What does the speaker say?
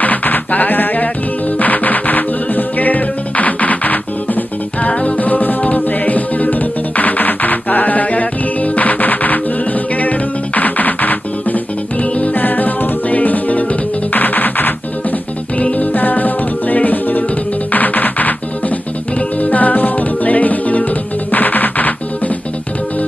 輝き続けるあの子の青春、輝き続けるみんなの青春、みんなの青春、みんなの青春。